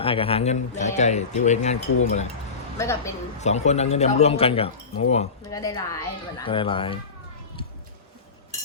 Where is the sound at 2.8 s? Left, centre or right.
Centre.